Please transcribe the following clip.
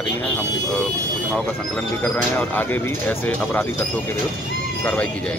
रही हैं। हम सूचनाओं का संकलन भी कर रहे हैं और आगे भी ऐसे आपराधिक तत्वों के विरुद्ध कार्रवाई की जाएगी।